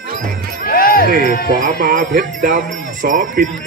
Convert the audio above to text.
นี่ขวามาเพชรดำสอปิ่น